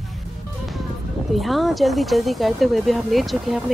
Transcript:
तो यहाँ जल्दी जल्दी करते हुए भी हम ले चुके हैं अपने।